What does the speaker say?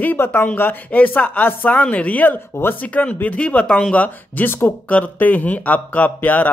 बताऊंगा, ऐसा आसान रियल वशीकरण विधि बताऊंगा जिसको करते ही आपका प्यार।